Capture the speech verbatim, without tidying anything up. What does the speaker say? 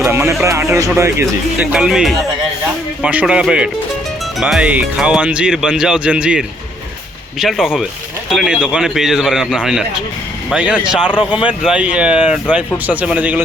মানে প্রায় আঠেরোশো টাকা কেজি। কালমি পাঁচশো টাকা প্যাকেট। ভাই, খাও আঞ্জির, বনজাও জঞ্জির, বিশাল টক হবে। তাহলে এই দোকানে পেয়ে যেতে পারেন আপনার হানিনাট। ভাই, এখানে চার রকমের dry dry fruits আছে, মানে যেগুলো।